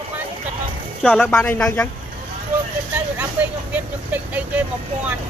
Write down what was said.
ចុះឥឡូវបានអីនៅអញ្ចឹង? ជួលគេទៅដល់ពេលខ្ញុំមានខ្ញុំទិញដីគេ1000។